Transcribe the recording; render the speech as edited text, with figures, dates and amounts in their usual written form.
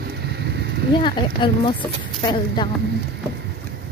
Yeah, I almost fell down.